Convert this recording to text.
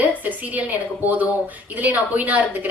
சரி, சீரியல் எனக்கு போதும், இதுலயே நான் குயினா இருந்துக்கிறேன்.